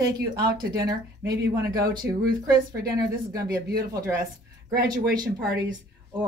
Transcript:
Take you out to dinner. Maybe you want to go to Ruth's Chris for dinner. This is going to be a beautiful dress. Graduation parties.